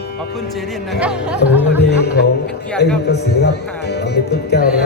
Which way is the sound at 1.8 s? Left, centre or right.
Left.